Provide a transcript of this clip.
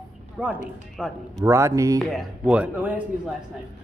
Rodney. Rodney. Rodney. Yeah. What? Don't ask me his last name.